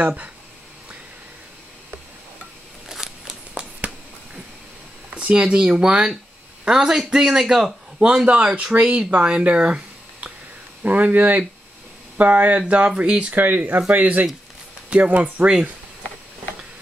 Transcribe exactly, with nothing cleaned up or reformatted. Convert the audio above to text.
Up. See anything you want? I was like thinking like a one dollar trade binder. Well, maybe like buy a dollar for each card. I buy just like get one free.